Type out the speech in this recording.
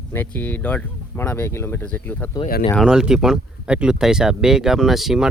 ત્યાંથી 1.5 1.75 કિલોમીટર જેટલું થતું હોય અને હણોલથી પણ એટલું જ થાય છે. આ બે ગામના સીમા.